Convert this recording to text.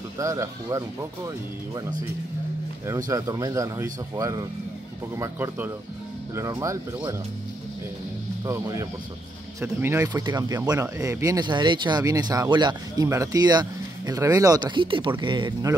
Disfrutar, a jugar un poco y bueno, sí, el anuncio de la tormenta nos hizo jugar un poco más corto de lo normal, pero bueno, todo muy bien por suerte. Se terminó y fuiste campeón. Bueno, viene esa derecha, viene esa bola invertida. ¿El revés lo trajiste? Porque no lo